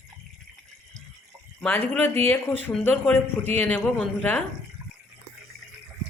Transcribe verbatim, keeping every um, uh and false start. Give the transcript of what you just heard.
মাছগুলো দিয়ে খুব সুন্দর করে ফুটিয়ে নেব বন্ধুরা।